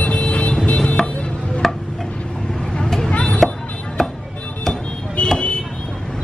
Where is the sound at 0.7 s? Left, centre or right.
Left.